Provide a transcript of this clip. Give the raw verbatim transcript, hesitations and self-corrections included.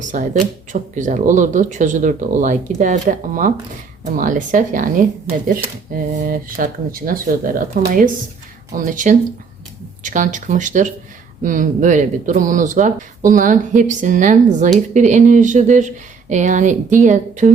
Olsaydı çok güzel olurdu, çözülürdü, olay giderdi ama maalesef yani nedir? Ee, şarkının içine sözleri atamayız. Onun için çıkan çıkmıştır. Böyle bir durumunuz var. Bunların hepsinden zayıf bir enerjidir. Yani diğer tüm